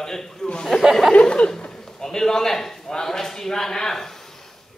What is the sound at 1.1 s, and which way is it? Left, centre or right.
Speech, left.